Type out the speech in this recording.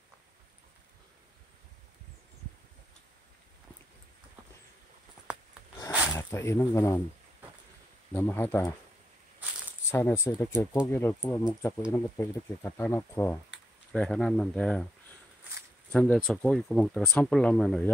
또 이런 거는 너무하다. 산에서 이렇게 고기를 구워 먹자고 이런 것도 이렇게 갖다 놓고 그래 해놨는데, 전대에서 고기 구워 먹다가 산불 나면.